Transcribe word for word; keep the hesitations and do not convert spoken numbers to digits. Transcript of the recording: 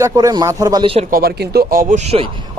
করে মাথার বালিশের কভার কিন্তু অবশ্যই।